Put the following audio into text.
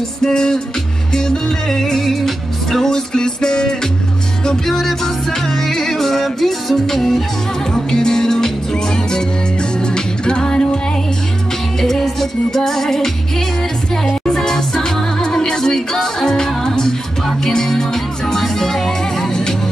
In the lane, snow is glistening, a beautiful sight. Will I be tonight? Walking in a winter wonderland. Gone away is the bluebird, here to stay. A love song as we go along, walking in the winter wonderland.